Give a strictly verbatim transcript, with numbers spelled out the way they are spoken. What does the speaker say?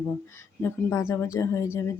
যখন ভাজা ভাজা হয়ে যাবে।